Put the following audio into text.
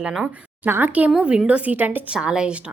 నాకేమో window seat అంటే చాలా ఇష్టం.